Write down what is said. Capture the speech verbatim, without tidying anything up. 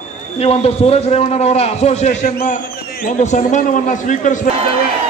ಈ ಒಂದು ಸೂರಜ್ ರೇವಣ್ಣನವರ ಅಸೋಸಿಯೇಷನ್ ಒಂದು ಸನ್ಮಾನವನ್ನ ಸ್ವೀಕರಿಸಬೇಕಿದ್ದೇವೆ.